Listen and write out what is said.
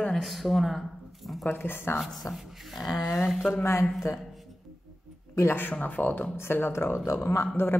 Nessuna in qualche stanza. Eventualmente vi lascio una foto se la trovo dopo, ma dovrebbe.